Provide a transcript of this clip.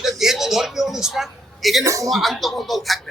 যেহেতু ধর্মীয় অনুষ্ঠান, এখানে কোনো আন্তঃকন্দল থাকবে।